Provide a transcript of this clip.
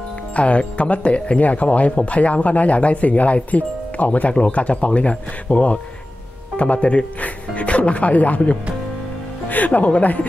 กัมบะเตะอย่างเงี้ยเขาบอกให้ผมพยายามเขานะอยากได้สิ่งอะไรที่ออกมาจากโหลกาชาปองนี่กันผมก็บอก กัมบะเตะ กำลังพยายามอยู่ แล้วผมก็ได้